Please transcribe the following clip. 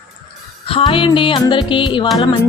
Hi అండి అందరికీ. ఇవాళ మంచి